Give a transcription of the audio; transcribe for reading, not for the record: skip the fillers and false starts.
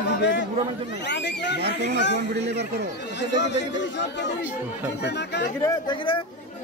বার করো না, কোন বিড়িলে বার করো। দেখি দেখি দেখি রে, দেখি রে।